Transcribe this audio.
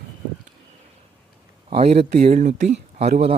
1760ஆம்.